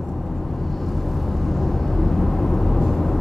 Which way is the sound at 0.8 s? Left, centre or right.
Centre.